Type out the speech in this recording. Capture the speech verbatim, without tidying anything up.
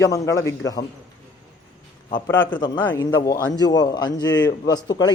மங்கள விக்கிரகம். அப்ராக்கிருதம்னா இந்த ஒ- அஞ்சு ஒ- அஞ்சு வஸ்துக்களை.